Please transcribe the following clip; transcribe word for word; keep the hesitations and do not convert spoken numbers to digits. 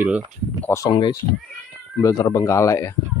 Kosong guys, mobil terbengkalai ya.